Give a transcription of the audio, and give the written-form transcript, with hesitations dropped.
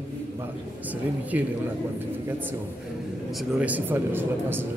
Ma se lei mi chiede una quantificazione, se dovessi fare sulla base